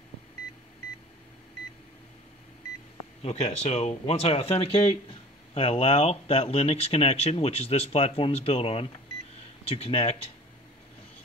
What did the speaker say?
Okay, so once I authenticate, I allow that Linux connection, which is this platform is built on, to connect.